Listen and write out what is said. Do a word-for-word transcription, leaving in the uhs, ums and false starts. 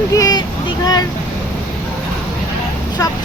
গিয়ে দীঘার সব।